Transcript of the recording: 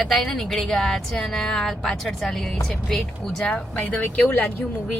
બતાવીને નીકળી ગયા છે અને હાલ પાછળ ચાલી રહી છે પેટ પૂજા. By the way, કેવું લાગ્યું મૂવી?